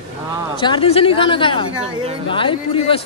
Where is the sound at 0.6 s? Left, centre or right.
Centre.